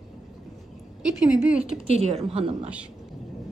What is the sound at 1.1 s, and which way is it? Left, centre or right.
Speech, centre.